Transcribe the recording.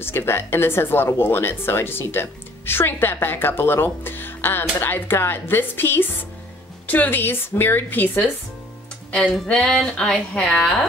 Just give that, and this has a lot of wool in it, so I just need to shrink that back up a little. But I've got this piece, two of these mirrored pieces, and then I have